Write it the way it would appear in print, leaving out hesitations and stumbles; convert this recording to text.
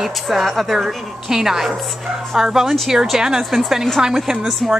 Meets other canines. Our volunteer, Jana, has been spending time with him this morning.